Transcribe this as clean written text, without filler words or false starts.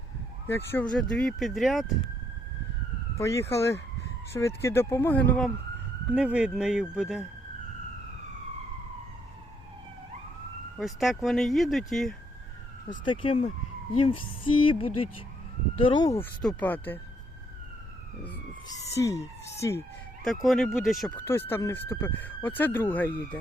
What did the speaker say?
Якщо вже дві підряд поїхали швидкі допомоги, ну вам не видно їх буде. Ось так вони їдуть і ось таким їм всі будуть дорогу вступати. Всі, всі. Такого не буде, щоб хтось там не вступив. Оце друга їде.